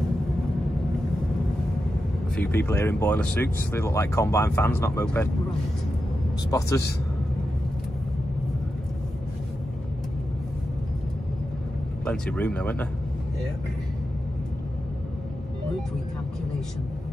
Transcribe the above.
A few people here in boiler suits. They look like combine fans, not moped spotters. Plenty of room though, isn't there? Yeah. Route recalculation.